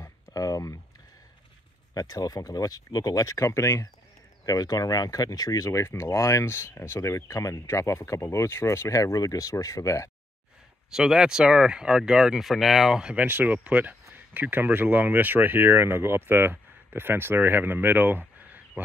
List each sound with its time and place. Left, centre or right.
0.0 s a sound: left
2.0 s speech: left
4.5 s speech: left
10.9 s speech: centre
13.2 s speech: right